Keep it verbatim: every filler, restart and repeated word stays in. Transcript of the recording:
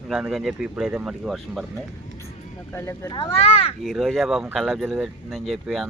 ఇంకా అందుకని చెప్పి ఇప్పుడైతే మనకి వర్షం పడుతుంది. ఈ రోజే పాపం కల్లాపు జల్లు పెట్టిందని చెప్పి.